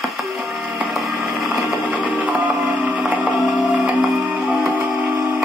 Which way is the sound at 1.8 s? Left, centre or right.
Centre.